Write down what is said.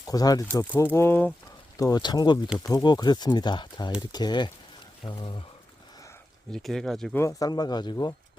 고사리도 보고 또 참고비도 보고 그렇습니다. 자, 이렇게 해가지고 삶아가지고.